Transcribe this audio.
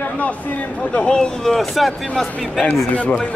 Have not seen him for the whole set. He must be dancing and playing.